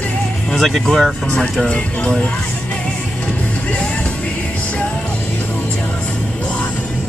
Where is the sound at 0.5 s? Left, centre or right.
Centre.